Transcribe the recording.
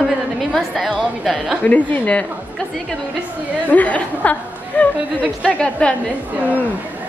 で見ましたよみたいな。嬉しいね。恥ずかしいけど嬉しいみたいな。ちょっと来たかったんですよ。うん。